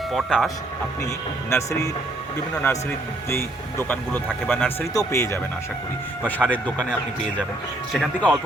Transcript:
Potash আপনি nursery, বিভিন্ন নার্সারির যেই দোকানগুলো থাকে বা নার্সারিতেও পেয়ে যাবেন আশা করি, বা সারের দোকানে আপনি পেয়ে যাবেন। সেখান থেকে অল্প।